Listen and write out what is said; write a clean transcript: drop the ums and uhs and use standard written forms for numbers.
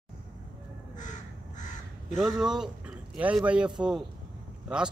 ఈరోజు ఏఐవైఎఫ్ రాష్ట్ర